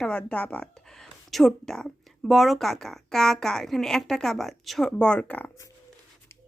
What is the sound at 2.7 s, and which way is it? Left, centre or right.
A woman's voice, centre.